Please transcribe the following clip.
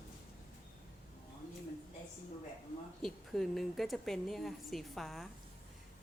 อ๋อ นี่มันได้ซีโนแวคมั้ง อีกผืนหนึ่งก็จะเป็นเนี่ยค่ะสีฟ้า